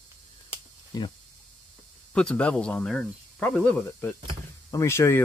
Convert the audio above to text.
You know, put some bevels on there and probably live with it. But let me show you